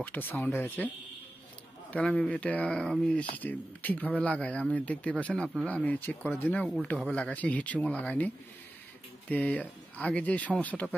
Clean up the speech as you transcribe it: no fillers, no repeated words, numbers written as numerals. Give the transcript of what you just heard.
বক্সটা সাউন্ড হয়েছে। তাহলে আমি এটা ঠিকভাবে লাগাই, আমি দেখতে পাচ্ছেন আপনারা, আমি চেক করার জন্য উল্টোভাবে লাগাইছি, হিটসিংও লাগাইনি। তো আগে যে সমস্যাটা।